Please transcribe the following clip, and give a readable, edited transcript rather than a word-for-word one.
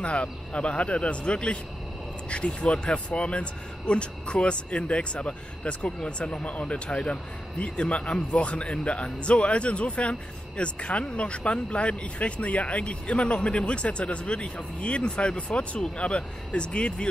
Haben. Aber hat er das wirklich? Stichwort Performance und Kursindex, aber das gucken wir uns dann nochmal en Detail dann wie immer am Wochenende an. So, also insofern, es kann noch spannend bleiben. Ich rechne ja eigentlich immer noch mit dem Rücksetzer, das würde ich auf jeden Fall bevorzugen, aber es geht wie